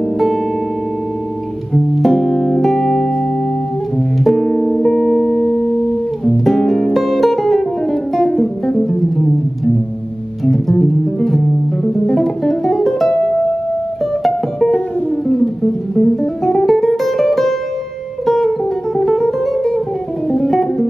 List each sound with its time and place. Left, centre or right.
1.7 s music: centre
2.1 s music: left
2.6 s music: centre
4.2 s music: centre
10.4 s music: centre
14.2 s music: centre